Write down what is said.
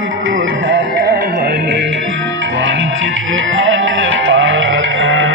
को ध्याता मन वांछित फल पाता।